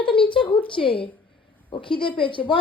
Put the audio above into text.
তো নিচে ঘুরছে, ও খিদে পেয়েছে। বল।